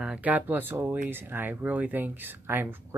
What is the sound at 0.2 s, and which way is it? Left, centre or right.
Speech, right.